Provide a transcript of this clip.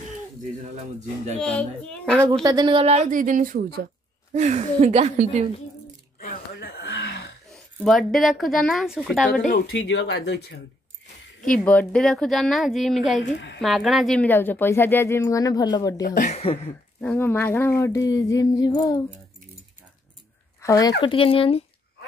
2 ଦିନ ହେଲା ମୁଁ ଜିମ୍ ଯାଇପାରୁନାହିଁ। ତମେ ଗୋଟେ ଦିନ ଗଲା ବେଳକୁ 2 ଦିନ ଶୋଉଛ। ଗାନ୍ଧି ବଡି ଦେଖୁଛ ନା, ଶୁକୁଟା ବଡି। ଉଠିକି ଯିବାକୁ ଆଦୌ ଇଚ୍ଛା ହଉନି। କି ବଡି ଦେଖୁଛ ନା, ଜିମ୍ ଯାଇକି ମାଗଣା ଜିମ୍ ଯାଉଛ, ପଇସା ଦିଆ ଜିମ୍ ଗଲେ ଭଲ ବଡି ହବ। ତାଙ୍କ ମାଗଣା ବଡି ଜିମ୍ ଯିବ ଆଉ। ହଉ, ଏକୁ ଟିକେ ନିଅନି।